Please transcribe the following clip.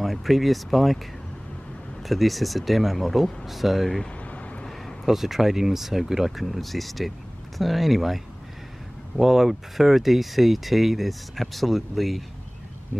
My previous bike for this as a demo model, so because the trade-in was so good I couldn't resist it. So anyway, while I would prefer a DCT, there's absolutely